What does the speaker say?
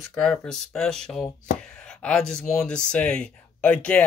Subscriber special, I just wanted to say again.